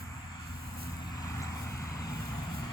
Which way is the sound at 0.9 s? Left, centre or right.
Left.